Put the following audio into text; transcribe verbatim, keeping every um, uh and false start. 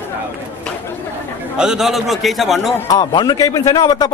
हजुर दलो ब्रो, केही छ भन्नु? अँ भन्नु केही पनि छैन। अब।